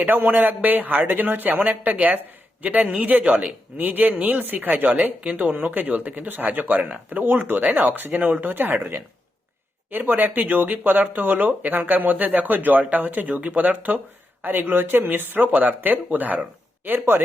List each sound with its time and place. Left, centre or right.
0.0 s speech: right